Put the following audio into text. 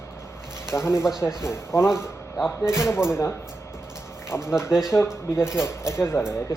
কাহানি বা শেষ নাই। কোনো আপনি এখানে বলি না, আপনার দেশে হোক বিদেশে হোক, একের জায়গায় একে।